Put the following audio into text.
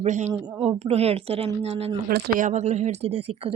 ಒಬ್ಬರು ಹೇಳ್ತಾರೆ, ನಾನು ನನ್ನ ಮಗಳ ಹತ್ರ ಯಾವಾಗಲೂ ಹೇಳ್ತಿದ್ದೆ ಸಿಕ್ಕಿದ್ರು.